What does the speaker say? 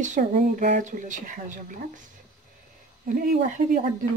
صعوبات ولا شي حاجة، بالعكس يعني اي واحد يعدل.